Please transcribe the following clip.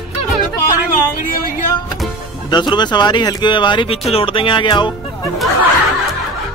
पानी मांग रही है भैया। 10 रुपए सवारी, हल्की हुई भारी, पीछे छोड़ देंगे, आगे आओ।